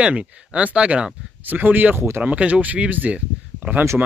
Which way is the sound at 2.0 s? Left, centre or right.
Right.